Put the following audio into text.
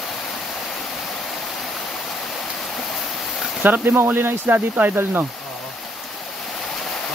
Sarap din manghuli ng isda dito, idol, no? Oo.